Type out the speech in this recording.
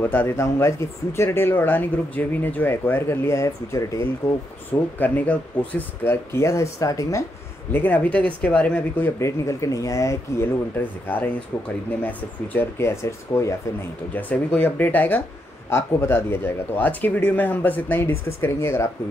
बता देता हूँ गाइस कि फ्यूचर रिटेल और अडानी ग्रुप जेवी ने जो एक्वायर कर लिया है फ्यूचर रिटेल को, शो करने का कोशिश किया था स्टार्टिंग में, लेकिन अभी तक इसके बारे में अभी कोई अपडेट निकल के नहीं आया है कि ये लोग इंटरेस्ट दिखा रहे हैं इसको खरीदने में ऐसे फ्यूचर के एसेट्स को या फिर नहीं। तो जैसे भी कोई अपडेट आएगा आपको बता दिया जाएगा। तो आज की वीडियो में हम बस इतना ही डिस्कस करेंगे। अगर आपको